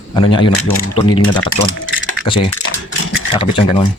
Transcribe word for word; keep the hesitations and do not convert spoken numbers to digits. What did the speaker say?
Ano niya, ayun, yung tornilyo niya dapat doon. Kasi kakabit siyang ganun.